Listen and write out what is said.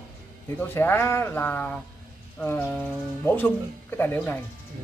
Thì tôi sẽ là bổ sung cái tài liệu này.